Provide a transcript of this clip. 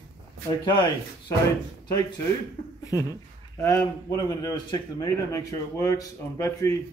Okay, so take two. What I'm going to do is check the meter, make sure it works on battery.